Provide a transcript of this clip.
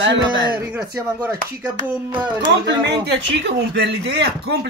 Bello, bello. Ringraziamo ancora Cicaboom. Complimenti a Cicaboom per l'idea.